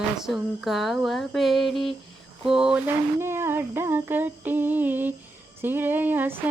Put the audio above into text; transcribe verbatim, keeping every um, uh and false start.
ಸುಂಕವ ಬೇಡಿ ಕೋಲನ್ನೇ ಅಡ್ಡ ಕಟ್ಟಿ ಸಿರೆಯ.